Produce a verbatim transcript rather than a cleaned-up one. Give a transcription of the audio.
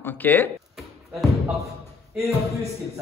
Ok. Vas-y, hop. Et on skills.